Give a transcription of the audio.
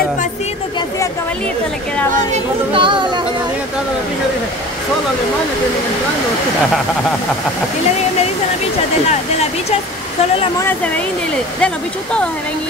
El pasito que hacía cabalito le quedaba. Cuando venían entrando los bichos, dije, solo alemanes vienen entrando. Y le dije, me dicen las bichas, de las bichas, solo la mona se ve india. Y le dije, de los bichos todos se ven.